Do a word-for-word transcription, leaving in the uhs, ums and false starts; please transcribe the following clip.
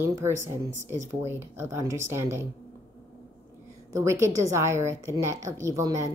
Persons is void of understanding. The wicked desireth the net of evil men.